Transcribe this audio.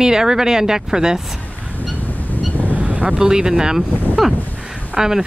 Need everybody on deck for this. I believe in them. Huh. I'm gonna